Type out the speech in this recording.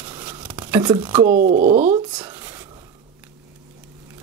It's a gold.